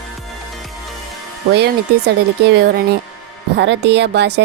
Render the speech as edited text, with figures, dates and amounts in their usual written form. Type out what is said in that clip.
ವಯೋಮಿತಿ ಸಡಿಲಿಕೆ ವಿವರಣೆ. ಭಾರತೀಯ ಭಾಷಾ.